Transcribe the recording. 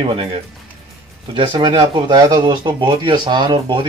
बनेंगे। तो जैसे मैंने आपको बताया था दोस्तों, बहुत ही आसान और बहुत ही।